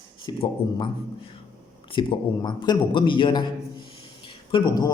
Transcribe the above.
10 กว่าองค์มั้ง10 กว่าองค์มั้งเพื่อนผมก็มีเยอะนะ เพื่อนผมโทร